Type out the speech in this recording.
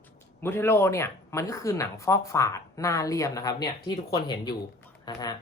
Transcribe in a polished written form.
Buttero เนี่ยมันก็คือหนังฟอกฝาดหน้าเรียบนะครับเนี่ยที่ทุกคนเห็นอยู่นะฮะ